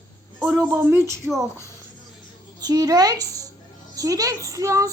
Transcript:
Arabam hiç yok. T-Rex. T-Rex.